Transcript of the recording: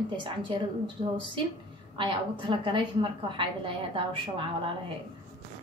Intays canjeerada u toosin ayaa ugu talagalay. Marka waxaa idin leeyahay daawasho wacan, walaalahay.